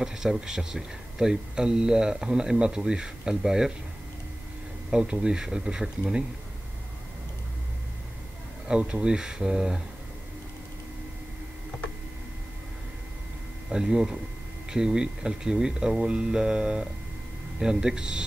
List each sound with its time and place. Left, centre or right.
0.0 s speech: centre
4.9 s speech: centre
8.6 s speech: centre
13.7 s speech: centre